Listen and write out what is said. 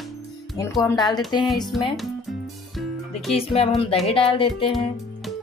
इनको हम डाल देते हैं इसमें। देखिए इसमें अब हम दही डाल देते हैं।